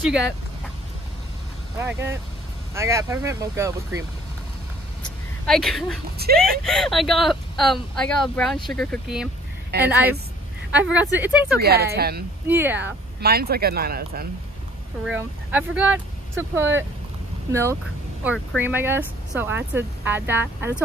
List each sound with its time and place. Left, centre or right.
1.8 s speech: centre
5.5 s speech: centre
9.7 s a woman's voice: right
10.7 s speech: centre
11.6 s speech: right
12.4 s speech: centre
13.2 s speech: right
15.0 s speech: centre